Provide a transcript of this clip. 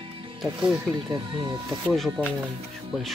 Такой фильтр, ну, такой же, по-моему, большой.